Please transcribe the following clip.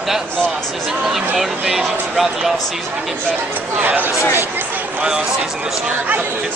That loss, has it really motivated you throughout the offseason to get better? Yeah, this is my off season this year. A couple kids.